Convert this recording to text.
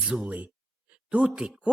Зулей. Тут і.